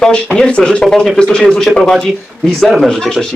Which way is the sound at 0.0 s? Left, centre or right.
Centre.